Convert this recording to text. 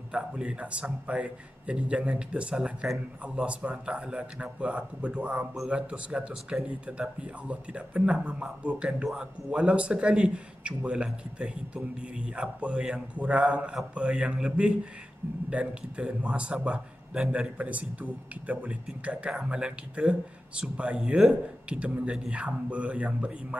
Tak boleh nak sampai. Jadi jangan kita salahkan Allah SWT, kenapa aku berdoa beratus-ratus kali tetapi Allah tidak pernah memakbulkan doaku walau sekali. Cubalah kita hitung diri, apa yang kurang, apa yang lebih, dan kita muhasabah, dan daripada situ kita boleh tingkatkan amalan kita supaya kita menjadi hamba yang beriman.